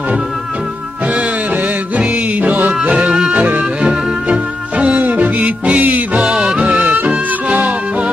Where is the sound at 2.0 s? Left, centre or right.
Right.